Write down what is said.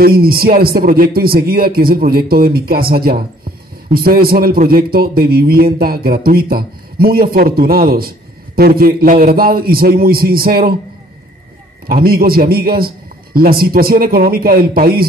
Iniciar este proyecto enseguida, que es el proyecto de Mi Casa Ya. Ustedes son el proyecto de vivienda gratuita, muy afortunados, porque la verdad, y soy muy sincero, amigos y amigas, la situación económica del país.